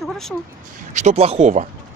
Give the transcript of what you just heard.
Хорошо. Что плохого?